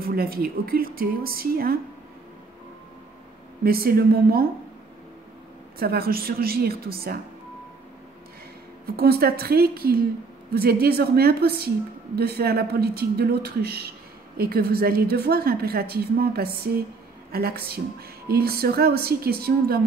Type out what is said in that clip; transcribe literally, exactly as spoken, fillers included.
Vous l'aviez occulté aussi, hein? Mais c'est le moment, ça va ressurgir tout ça. Vous constaterez qu'il vous est désormais impossible de faire la politique de l'autruche et que vous allez devoir impérativement passer à l'action. Et il sera aussi question d'un